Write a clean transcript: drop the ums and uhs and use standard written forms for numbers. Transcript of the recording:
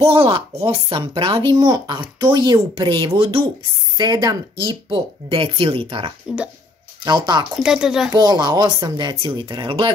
7,5 pravimo, a to je u prevodu 7,5 decilitara. Da. Jel tako? Da. Pola 8 decilitara. Jel gledaš?